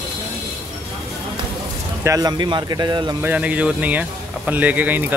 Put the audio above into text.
ज़्यादा लंबी मार्केट है, ज़्यादा लंबे जाने की ज़रूरत नहीं है, अपन लेके कहीं निकल।